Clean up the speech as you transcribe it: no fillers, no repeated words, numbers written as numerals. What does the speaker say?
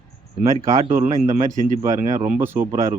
இது மாதிரி காட்டு உருளைனா இந்த மாதிரி செஞ்சு பாருங்கள், ரொம்ப சூப்பராக இருக்கும்.